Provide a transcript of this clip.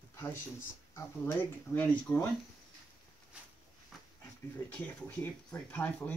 The patient's upper leg around his groin. I have to be very careful here, very painful.